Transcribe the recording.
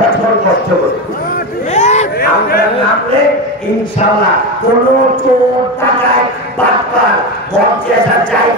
বছর কষ্ট করে আপনারা নামলে ইনশাল্লাহ কোন চোর টাকায় বাটপার মঞ্চে আসা যায়।